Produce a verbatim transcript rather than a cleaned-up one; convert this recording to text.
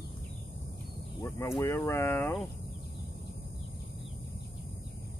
Work my way around.